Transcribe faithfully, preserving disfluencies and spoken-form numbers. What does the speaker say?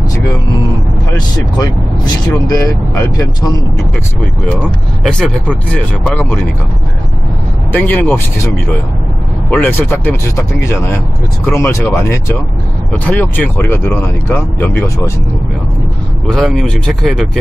지금 팔십 거의 구십 킬로미터인데 알피엠 천육백 쓰고 있고요. 엑셀 백 퍼센트 뜨세요. 제가 빨간불이니까. 네. 땡기는 거 없이 계속 밀어요. 원래 엑셀 딱 떼면 뒤에서 딱 땡기잖아요. 그렇죠. 그런 말 제가 많이 했죠. 탄력주행 거리가 늘어나니까 연비가 좋아지는 거고요. 그리고 사장님은 지금 체크해야 될 게